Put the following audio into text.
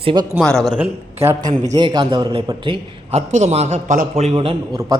சிவகுமார் அவர்கள் கேப்டன் விஜயகாந்த் அவர்களை பற்றி அற்புதமாக பல பொலிவுடன் ஒரு 10.